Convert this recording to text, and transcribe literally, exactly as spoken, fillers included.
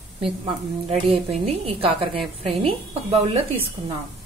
మీకు రెడీ అయిపోయింది. ఈ కాకరకాయ ఫ్రైని ఒక బౌల్లో తీసుకుందాం.